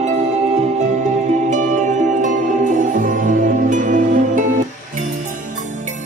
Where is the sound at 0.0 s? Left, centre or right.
Right.